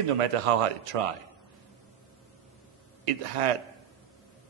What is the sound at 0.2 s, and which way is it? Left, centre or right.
Speech, right.